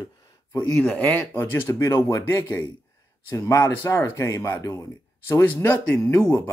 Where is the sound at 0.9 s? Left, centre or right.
Left.